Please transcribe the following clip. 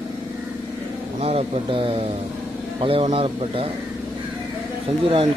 வண்ணாரப்பேட்டை, பழைய வண்ணாரப்பேட்டை செஞ்சிராயன்.